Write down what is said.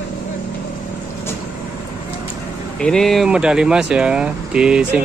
Ini medali emas ya di.